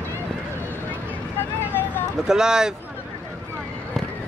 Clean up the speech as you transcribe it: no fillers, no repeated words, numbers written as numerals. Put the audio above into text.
Look alive.